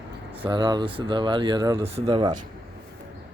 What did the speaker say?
Zararlısı da var, yararlısı da var.